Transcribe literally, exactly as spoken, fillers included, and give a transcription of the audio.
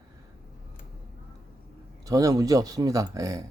전혀 문제 없습니다. 예.